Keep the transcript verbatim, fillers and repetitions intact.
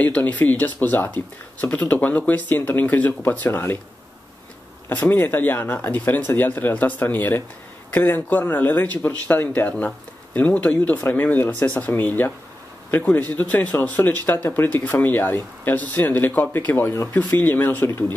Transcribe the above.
Aiutano i figli già sposati, soprattutto quando questi entrano in crisi occupazionali. La famiglia italiana, a differenza di altre realtà straniere, crede ancora nella reciprocità interna, nel mutuo aiuto fra i membri della stessa famiglia, per cui le istituzioni sono sollecitate a politiche familiari e al sostegno delle coppie che vogliono più figli e meno solitudine.